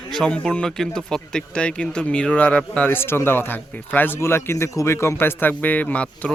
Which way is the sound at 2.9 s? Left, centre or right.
Left.